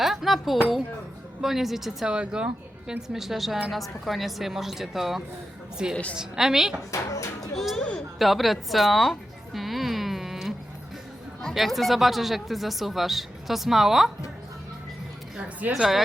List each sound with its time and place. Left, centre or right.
0.0 s a sound: centre
1.4 s speech: centre
2.1 s a woman's voice: centre
6.9 s speech: left
7.5 s speech: centre
7.8 s speech: centre
8.2 s music: centre
11.4 s speech: centre
15.7 s speech: centre